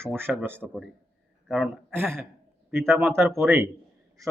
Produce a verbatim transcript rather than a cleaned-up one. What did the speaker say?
সমস্যাগ্রস্ত করি, কারণ পিতামাতার পরেই।